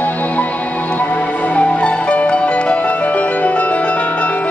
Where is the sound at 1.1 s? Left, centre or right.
Left.